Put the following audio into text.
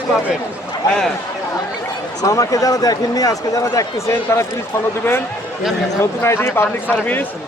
পাবেন। হ্যাঁ, আমাকে যারা দেখেননি, আজকে যারা দেখতেছেন তারা প্লিজ ফলো দিবেন। নতুন ID, public service.